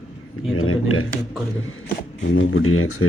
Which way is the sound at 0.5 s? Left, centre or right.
Left.